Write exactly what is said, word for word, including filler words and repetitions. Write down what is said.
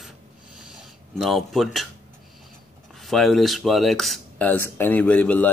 Now put five raised to power x as any variable.